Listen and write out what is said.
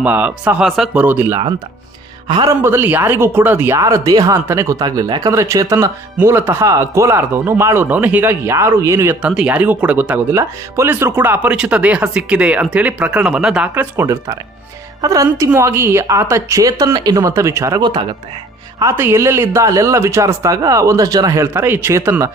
ಸಹವಾಸಕ್ಕೆ ಬರೋದಿಲ್ಲ ಅಂತ. ಆರಂಭದಲ್ಲಿ ಯಾರಿಗೂ ಕೂಡ ಅದು ಯಾರ ದೇಹ ಅಂತಾನೆ ಗೊತ್ತಾಗಲಿಲ್ಲ. ಯಾಕಂದ್ರೆ ಚೇತನ್ ಮೂಲತಃ ಕೋಲಾರದವನು, ಮಾಳೂರಿನವನು. ಹೀಗಾಗಿ ಯಾರು ಏನು ಎತ್ತಂತ ಯಾರಿಗೂ ಕೂಡ ಗೊತ್ತಾಗೋದಿಲ್ಲ. ಪೊಲೀಸರು ಕೂಡ ಅಪರಿಚಿತ ದೇಹ ಸಿಕ್ಕಿದೆ ಅಂತೇಳಿ ಪ್ರಕರಣವನ್ನು ದಾಖಲಿಸ್ಕೊಂಡಿರ್ತಾರೆ. ಆದರೆ ಅಂತಿಮವಾಗಿ ಆತ ಚೇತನ್ ಎನ್ನುವಂಥ ವಿಚಾರ ಗೊತ್ತಾಗತ್ತೆ. ಆತ ಎಲ್ಲೆಲ್ಲಿದ್ದ ಅಲ್ಲೆಲ್ಲ ವಿಚಾರಿಸಿದಾಗ ಒಂದಷ್ಟು ಜನ ಹೇಳ್ತಾರೆ, ಈ ಚೇತನ್